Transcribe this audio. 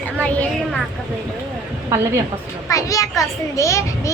మరి ఏంది మా అక్క పేరు? పల్లవి అక్క వస్తుంది. పల్వి అక్క వస్తుంది.